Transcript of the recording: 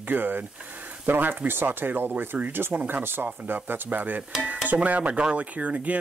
Good. They don't have to be sauteed all the way through. You just want them kind of softened up. That's about it. So I'm going to add my garlic here, and again,